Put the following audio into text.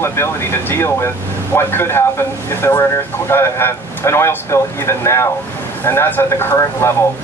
Ability to deal with what could happen if there were an oil spill even now. And that's at the current level.